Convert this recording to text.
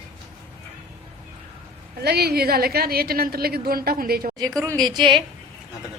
लगेच हे झालं का, याच्यानंतर लगेच दोन टाकून द्यायचे, जे करून घ्यायचे. आता.